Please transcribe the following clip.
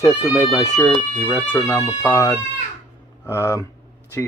Tiff, who made my shirt, the Retronauma Pod.